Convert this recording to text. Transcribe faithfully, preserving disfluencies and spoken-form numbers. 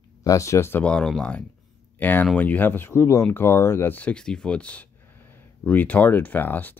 That's just the bottom line. And when you have a screw blown car that's sixty foot's retarded fast.